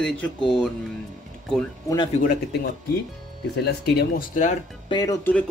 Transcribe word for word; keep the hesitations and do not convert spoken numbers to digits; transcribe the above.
De hecho, con, con una figura que tengo aquí, que se las quería mostrar, pero tuve